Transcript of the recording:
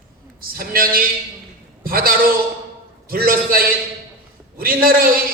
삼면이 바다로 둘러싸인 우리나라의